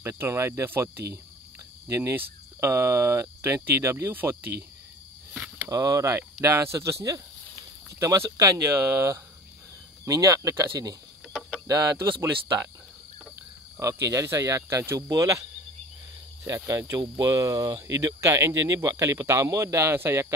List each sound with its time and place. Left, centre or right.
0.0 s speech: right
5.7 s speech: right
13.7 s speech: right
16.4 s speech: right